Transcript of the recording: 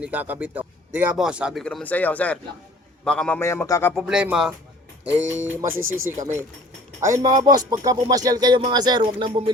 Ikakabit. Oh. Di nga boss, sabi ko naman sa iyo, sir. Baka mamaya magkakaproblema, eh masisisi kami. Ayun mga boss, pagka pumasyal kayo mga sir, huwag nang bumili.